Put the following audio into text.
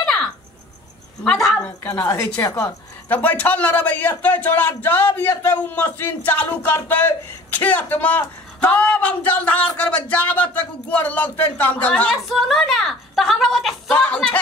ना आधा केना होइ छै एकर तऽ बैठल न रहबै। एतै छोड़ा जब एतै ओ मशीन चालू करतै खेत में तब हम जलधार करबै, जाबत तक गोर लगतै तऽ हम जलधार। अरे सुनू ना, तऽ हमरा ओते शौक।